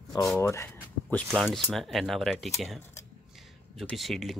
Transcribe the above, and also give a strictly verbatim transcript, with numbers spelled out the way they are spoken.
और कुछ प्लांट इसमें एना वैरायटी के हैं जो कि सीडलिंग।